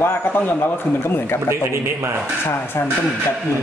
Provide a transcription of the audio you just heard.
ว่าก็ต้องยอมรับว่าคือมันก็เหมือนกับ มันดึงอนิเมะมา ใช่ใช่มันก็เหมือนกับเหมือน